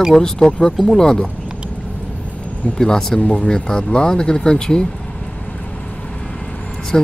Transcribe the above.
Agora o estoque vai acumulando, ó. Um pilar sendo movimentado lá naquele cantinho, sendo